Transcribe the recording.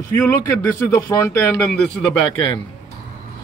If you look at this is the front end and this is the back end.